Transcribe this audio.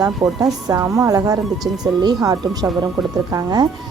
தான் போட்டேன். செம்ம அழகாக இருந்துச்சுன்னு சொல்லி ஹார்ட்டும் ஷவரும் கொடுத்துருக்காங்க.